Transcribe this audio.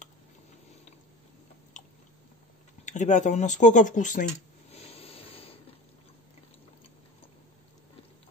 Ребята, он насколько вкусный.